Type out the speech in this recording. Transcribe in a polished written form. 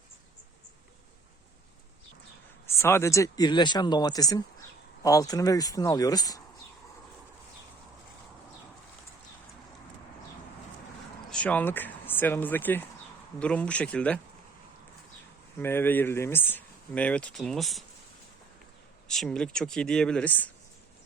Sadece irileşen domatesin altını ve üstünü alıyoruz. Şu anlık seramızdaki durum bu şekilde. Meyve iriliğimiz, meyve tutumumuz şimdilik çok iyi diyebiliriz.